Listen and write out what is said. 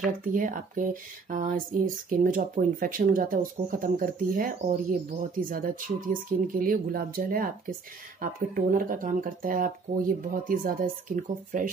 रखती है, आपके स्किन में जो आपको इन्फेक्शन हो जाता है उसको ख़त्म करती है और ये बहुत ही ज़्यादा अच्छी होती है स्किन के लिए। गुलाब जल है, आपके टोनर का काम करता है, आपको ये बहुत ही ज़्यादा स्किन को फ्रेश।